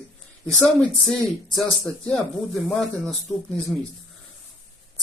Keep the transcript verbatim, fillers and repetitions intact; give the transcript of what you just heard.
І саме цей, ця стаття буде мати наступний зміст.